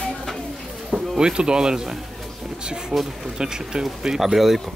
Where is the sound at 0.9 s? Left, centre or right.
Right.